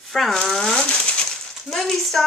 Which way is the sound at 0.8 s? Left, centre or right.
Centre.